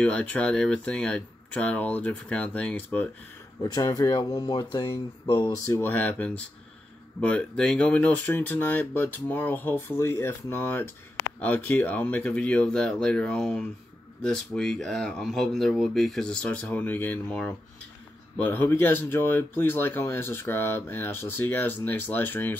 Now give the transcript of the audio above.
I tried everything. I tried all the different kind of things, but we're trying to figure out one more thing, but we'll see what happens. But there ain't gonna be no stream tonight, but tomorrow hopefully. If not, I'll make a video of that later on this week. I'm hoping there will be, because it starts a whole new game tomorrow. But I hope you guys enjoyed. Please like, comment, and subscribe, and I shall see you guys in the next live stream.